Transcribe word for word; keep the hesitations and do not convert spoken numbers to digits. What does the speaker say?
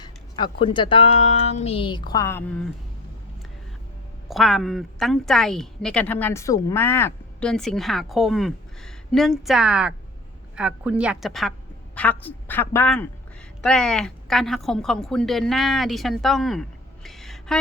เอ่อคุณจะต้องมีความ ความตั้งใจในการทำงานสูงมาก เดือนสิงหาคม เนื่องจาก อ่ะคุณอยากจะพักพักพักบ้าง แต่การหักโหมของคุณเดือนหน้าดิฉันต้อง ให้